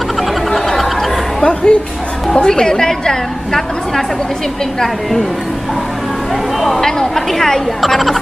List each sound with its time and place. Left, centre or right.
0.5 s a sound: centre
1.4 s a woman's voice: left
6.8 s a woman's voice: centre